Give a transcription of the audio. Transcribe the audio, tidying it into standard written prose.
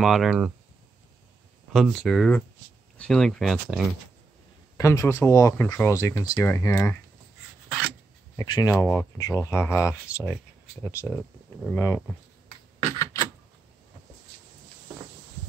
Modern Hunter ceiling fan thing. Comes with a wall control, as you can see right here. Actually, no wall control, haha, it's like, that's a remote.